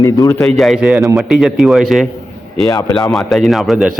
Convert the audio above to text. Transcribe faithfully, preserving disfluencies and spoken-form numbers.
દૂર થઈ જાય છે અને મટી જતી હોય છે. એ આ પેલા માતાજીના આપણે દર્શન.